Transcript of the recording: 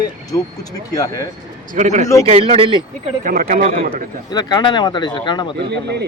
जो कुछ भी किया है। ಈಗ ಇಲ್ಲಿ ನೋಡಿ, ಇಲ್ಲಿ. ಕ್ಯಾಮ್ರಾ ಕ್ಯಾಮ್ರಾ ಮಾತಾಡಿ. ಇಲ್ಲ, ಕನ್ನಡನೇ ಮಾತಾಡಿ ಸರ್, ಕನ್ನಡ ಮಾತಾಡಿ.